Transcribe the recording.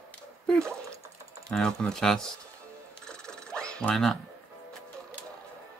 Boop. Can I open the chest? Why not?